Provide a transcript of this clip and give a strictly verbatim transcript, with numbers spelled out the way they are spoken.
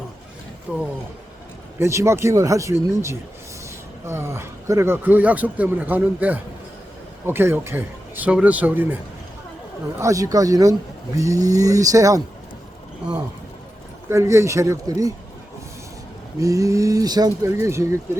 또 벤치마킹을 할 수 있는지, 아, 그래가 그 약속 때문에 가는데, 오케이 오케이, 서울은 서울이네. 어, 아직까지는 미세한 어, 뺄게이 세력들이 미세한 뺄게이 세력들이.